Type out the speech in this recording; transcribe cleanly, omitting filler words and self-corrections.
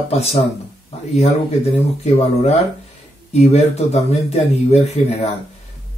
Pasando. Y es algo que tenemos que valorar y ver totalmente a nivel general.